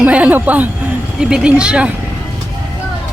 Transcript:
May ano pa, ebidensya.